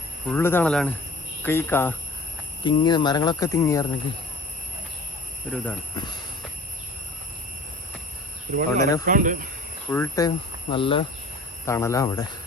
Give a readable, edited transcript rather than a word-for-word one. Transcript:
Full തണലാണ്. ഒക്കെ ഈ തിങ്ങി മരങ്ങളൊക്കെ തിങ്ങി ഇറങ്ങി ഒരു ഇതാണ്. അതുകൊണ്ട് തന്നെ ഫുൾ ടൈം നല്ല തണലാണ് അവിടെ.